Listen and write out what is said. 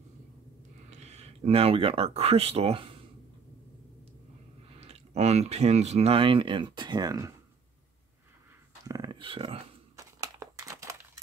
Now we got our crystal on pins 9 and 10. All right, so.